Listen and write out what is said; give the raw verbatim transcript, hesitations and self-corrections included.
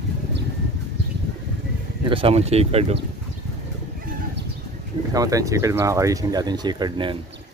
May kasamang checkered oh. May kasama tayong checkered mga ka-racing, dating checkered na yan.